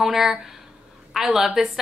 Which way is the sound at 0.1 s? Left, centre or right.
Centre.